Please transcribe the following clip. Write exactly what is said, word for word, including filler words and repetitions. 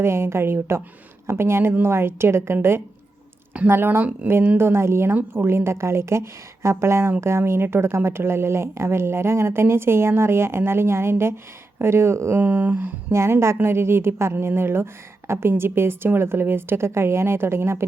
വേഗം കഴിയും കേട്ടോ. അപ്പം ഞാനിതൊന്ന് വഴറ്റിയെടുക്കുന്നുണ്ട്. നല്ലോണം വെന്തൊന്ന് അലിയണം ഉള്ളിയും തക്കാളിയൊക്കെ. അപ്പോഴേ നമുക്ക് ആ മീനിട്ട് കൊടുക്കാൻ പറ്റുള്ളൂ അല്ലേ. അപ്പോൾ എല്ലാവരും അങ്ങനെ തന്നെ ചെയ്യാമെന്നറിയാം. എന്നാലും ഞാൻ എന്റെ ഒരു ഞാൻ ഉണ്ടാക്കുന്ന ഒരു രീതി പറഞ്ഞതേ ഉള്ളൂ. അപ്പം ഇഞ്ചി പേസ്റ്റും വെളുത്തുള്ളി പേസ്റ്റും ഒക്കെ കഴിയാനായി തുടങ്ങി. അപ്പം.